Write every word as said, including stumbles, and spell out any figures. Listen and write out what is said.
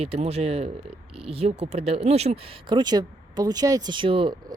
Може, гілку придав. Ну, в общем, коротше, виходить, що.